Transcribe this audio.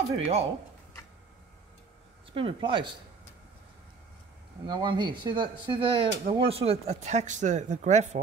Not very old. It's been replaced. And that one here. See that? See the water sort of attacks the graphite.